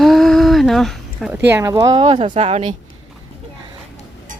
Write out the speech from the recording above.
เนาะเที่ยงนะบ่สาวๆนี่